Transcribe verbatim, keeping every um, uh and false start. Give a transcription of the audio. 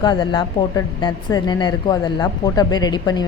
அதெல்லாம் போட்டு, நட்ஸ் என்னென்ன இருக்கோ அதெல்லாம் போட்டு அப்படியே ரெடி பண்ணி.